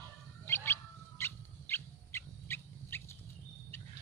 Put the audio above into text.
(no speech)